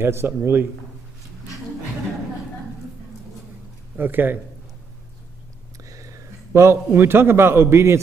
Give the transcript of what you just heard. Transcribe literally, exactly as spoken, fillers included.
Had something really... Okay. Well, when we talk about obedience